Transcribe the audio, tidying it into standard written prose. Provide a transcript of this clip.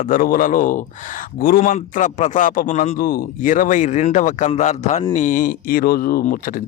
దరువులలో గురుమంత్ర ప్రతాపమునందు 22వ కందార్థాన్ని ఈరోజు ముచ్చటించు.